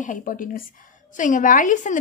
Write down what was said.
Hypotenuse. So இங்கே values.